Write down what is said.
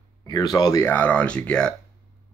Here's all the add-ons you get.